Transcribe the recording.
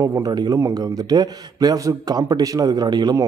போன்ற அணிகளும் அங்கே வந்துட்டு பிளே ஆஃப்ஸுக்கு காம்படிஷனாக இருக்கிற அணிகளும்.